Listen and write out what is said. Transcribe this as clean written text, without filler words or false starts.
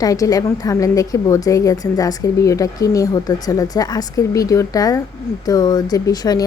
Title এবং thumbnail দেখে বোঝাই গেছেন যে আজকের ভিডিওটা কী নিয়ে হতে চলেছে। আজকের ভিডিওটা তো যে বিষয় নিয়ে।